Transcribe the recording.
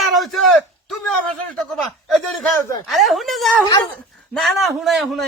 হইছে, তুমি অপারেশন করবা, এই যে খাই আছে। আরে হুনে যা, হুনে। না না, হুনাই হুনাই।